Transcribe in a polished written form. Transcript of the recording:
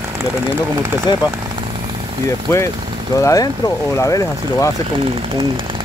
Dependiendo como usted sepa. Y después lo de adentro o la Vélez, así lo va a hacer con